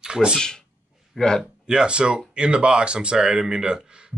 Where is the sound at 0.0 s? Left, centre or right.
Centre.